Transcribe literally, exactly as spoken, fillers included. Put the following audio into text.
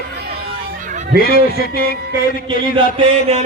Video shooting कैद केली जाते.